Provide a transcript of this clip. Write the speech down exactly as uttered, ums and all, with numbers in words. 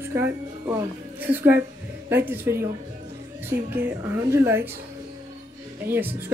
Subscribe, well, subscribe, like this video. See if we get a hundred likes. And yes, subscribe.